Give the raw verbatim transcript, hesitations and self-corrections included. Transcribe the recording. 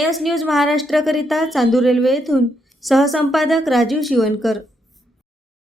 S news महाराष्ट्राकरिता Chandur railway येथून सहसंपादक राजीव शिवणकर.